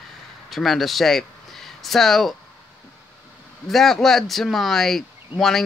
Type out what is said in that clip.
Tremendous shape. So that led to my wanting